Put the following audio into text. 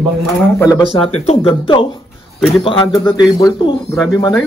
Ibang mga palabas natin. Ito, ganda oh. Pwede pang under the table to. Grabe man.